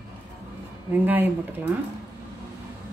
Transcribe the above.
வெங்காயம் போட்டுக்கலாம்.